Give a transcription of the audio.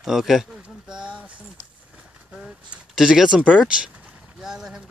Okay. There's some bass and perch. Did you get some perch? Yeah, I let him.